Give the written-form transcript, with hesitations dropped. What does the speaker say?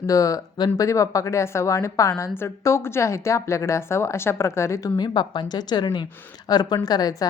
गणपती बाप्पाकडे असावं आणि पानांचं टोक जे आहे ते आपल्याकडे असावं. अशा प्रकारे तुम्ही बाप्पांच्या चरणी अर्पण करायचं.